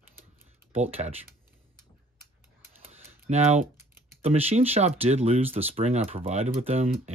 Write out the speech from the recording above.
Bolt catch. Now, the machine shop did lose the spring I provided with them,